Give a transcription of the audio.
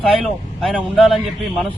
స్థాయిలో ఆయన ఉండాలని చెప్పి మనసు.